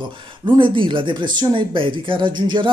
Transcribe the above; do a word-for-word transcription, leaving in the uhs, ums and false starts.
Lunedì la depressione iberica raggiungerà